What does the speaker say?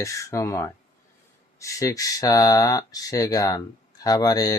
সময়। শিক্ষা সেগান খাবারের।